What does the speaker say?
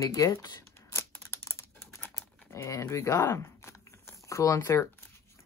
To get. And we got him. Cool insert.